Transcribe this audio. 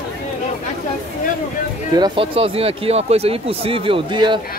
Tirar foto sozinho aqui é uma coisa impossível. Dia